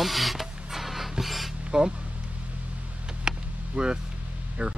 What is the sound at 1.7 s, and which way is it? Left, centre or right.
Speech, centre.